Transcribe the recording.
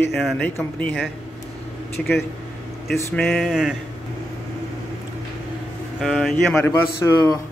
नई कंपनी है, ठीक है। इसमें ये हमारे पास।